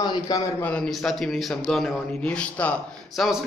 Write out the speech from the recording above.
Ni kamermana, ni stativ nisam doneo, ni ništa. Samo sam